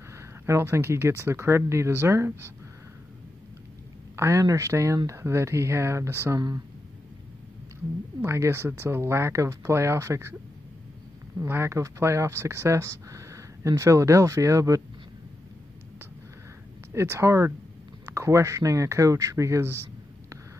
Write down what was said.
I don't think he gets the credit he deserves. I understand that he had some, I guess it's a lack of playoff success in Philadelphia, but it's hard questioning a coach because